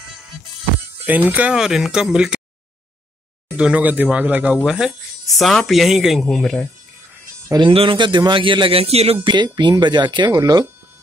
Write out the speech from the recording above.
इनका और इनका मिलकर दोनों का दिमाग लगा हुआ है। सांप यहीं कहीं घूम रहा है और इन दोनों का दिमाग ये लगा है कि ये लोग बीन बजा के वो लोग।